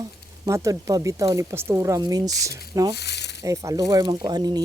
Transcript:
Matod pa bitaw ni Pastora Mins, no? Ay follower man ko ani.